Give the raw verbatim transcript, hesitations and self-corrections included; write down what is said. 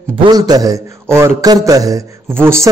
बोलता है और करता है वो सब।